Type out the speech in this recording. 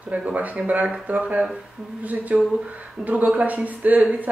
Którego właśnie brak trochę w życiu drugoklasisty.